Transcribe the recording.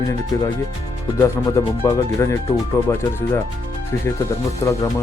ನೆನಪಿಗಾಗಿ ವೃದ್ಧಾಶ್ರಮದ ಮುಂಭಾಗ ಗಿಡ ನೆಟ್ಟು ಹುಟ್ಟುಹಬ್ಬ ಆಚರಿಸಿದ ಶ್ರೀ ಕ್ಷೇತ್ರ ಧರ್ಮಸ್ಥಳ ಗ್ರಾಮ.